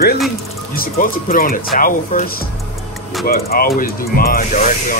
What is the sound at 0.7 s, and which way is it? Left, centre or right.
Speech, left.